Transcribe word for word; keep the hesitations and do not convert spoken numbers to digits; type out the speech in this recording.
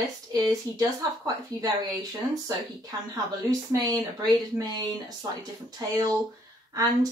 Is he does have quite a few variations, so he can have a loose mane, a braided mane, a slightly different tail, and